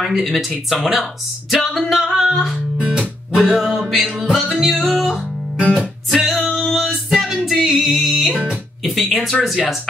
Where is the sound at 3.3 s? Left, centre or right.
Centre.